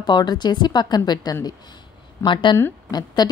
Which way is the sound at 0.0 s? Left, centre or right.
Left.